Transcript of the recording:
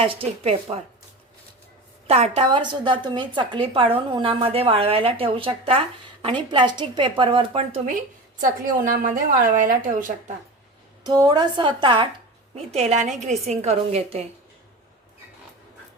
Plastic paper. ताटावर सुद्धा तुम्ही चकली पाडून उन्हामध्ये वाळवायला ठेवू शकता आणि प्लॅस्टिक पेपरवर पण तुम्ही चकली उन्हामध्ये वाळवायला ठेवू शकता. थोडंसं ताट मी तेलाने ग्रीसिंग करून घेते.